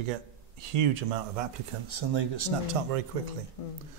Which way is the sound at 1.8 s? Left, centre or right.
Right.